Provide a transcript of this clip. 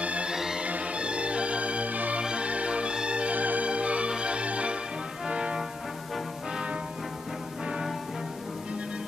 (no speech)